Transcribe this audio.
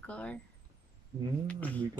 Car. Hindi ko.